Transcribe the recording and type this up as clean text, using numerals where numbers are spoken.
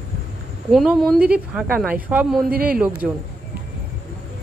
কোনো মন্দিরই ফাঁকা নাই, সব মন্দিরেই লোকজন।